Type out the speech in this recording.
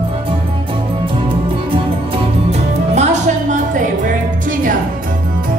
Masha and Mate wearing Pčinja.